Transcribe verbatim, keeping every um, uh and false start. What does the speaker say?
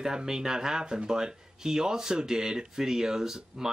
That may not happen, but he also did videos, my